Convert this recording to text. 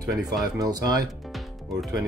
25 mils high or 20